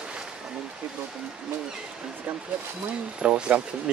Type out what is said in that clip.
អត់មានឃ្លីបរត់ទៅមើលសកម្មភាពថ្មី ត្រូវសកម្មភាព។